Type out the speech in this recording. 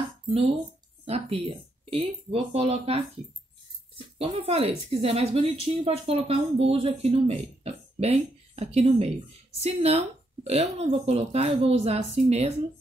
Na pia. E vou colocar aqui. Como eu falei, se quiser mais bonitinho, pode colocar um búzio aqui no meio, bem aqui no meio. Se não, eu não vou colocar, eu vou usar assim mesmo.